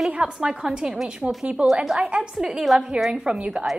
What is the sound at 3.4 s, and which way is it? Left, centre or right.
Speech, right.